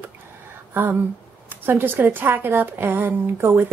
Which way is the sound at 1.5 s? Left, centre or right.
Right.